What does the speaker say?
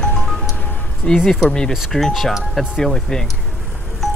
It's easy for me to screenshot. That's the only thing.